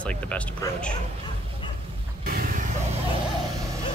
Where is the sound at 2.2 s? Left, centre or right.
Right.